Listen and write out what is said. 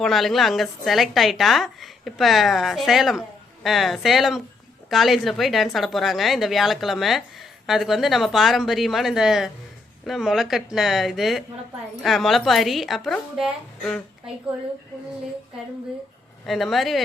போனாலுங்களா அங்கே செலக்ட் ஆயிட்டா. இப்போ சேலம் காலேஜில் போய் டான்ஸ் ஆட போகிறாங்க இந்த வியாழக்கிழமை. அதுக்கு வந்து நம்ம பாரம்பரியமான இந்த என்ன முளைக்கட்டின இது முளைப்பாரி, அப்புறம் இந்த மாதிரி.